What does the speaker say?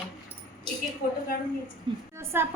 एक एक फोटो काढून घ्यायचा. जसं आपण.